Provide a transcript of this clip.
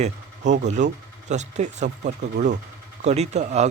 ಹೋಗಲು ರಸ್ತೆ ಸಂಪರ್ಕಗಳು ಕಡಿತ.